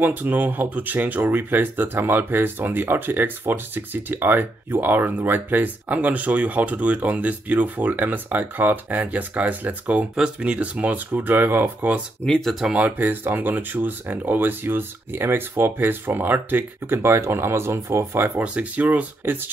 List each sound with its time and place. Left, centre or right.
0.0 s speech: right
12.3 s speech: centre
12.7 s speech: right
18.4 s speech: centre